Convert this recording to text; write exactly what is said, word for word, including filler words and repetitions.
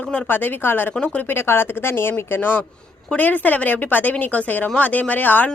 ஒரு பதவி காலம் இருக்கணும், குறிப்பிட்ட காலத்துக்கு தான் நியமிக்கணும். குடியரசுத் தலைவர் எப்படி பதவி நீக்கம் செய்கிறோமோ அதே மாதிரி ஆளுநர்.